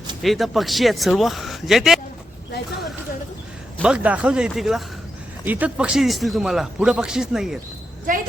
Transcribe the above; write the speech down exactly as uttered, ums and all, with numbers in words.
हे इथं पक्षी आहेत सर्व. जयते बघ, दाखव जयतिकला. इथंच पक्षी दिसतील तुम्हाला, पुढं पक्षीच नाही आहेत.